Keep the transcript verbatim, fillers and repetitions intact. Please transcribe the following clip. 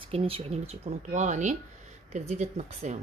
كاينين شي وحدين اللي تيكونوا طوالين كتزيدي تنقصيهم.